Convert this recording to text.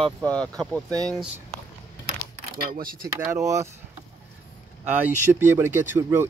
Off a couple of things, but once you take that off, you should be able to get to it real